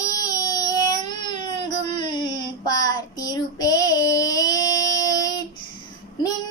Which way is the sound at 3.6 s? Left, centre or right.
Centre.